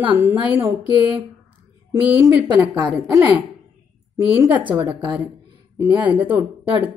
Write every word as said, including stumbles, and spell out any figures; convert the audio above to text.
നന്നായി നോക്കിയേ. മീൻ വിൽപ്പനക്കാരൻ അല്ലേ? മീൻ കച്ചവടക്കാരൻ. പിന്നെ അതിന്റെ തൊട്ടടുത്ത്.